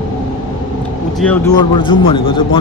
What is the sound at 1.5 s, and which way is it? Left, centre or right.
Speech, centre.